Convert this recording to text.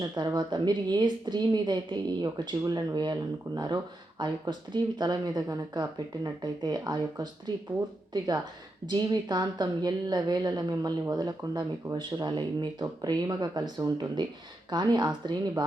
తర్వాత మీరు ఏ స్త్రీ మీద అయితే ఈ యొక్క చిగుళ్ళను వేయాలనుకున్నారో ఆ యొక్క స్త్రీ తల మీద కనుక పెట్టినట్టయితే ఆ యొక్క స్త్రీ పూర్తిగా జీవితాంతం ఎల్లవేళలా మిమ్మల్ని వదలకుండా మీకు వశురాలై మీతో ప్రేమగా కలిసి ఉంటుంది. కానీ ఆ స్త్రీని.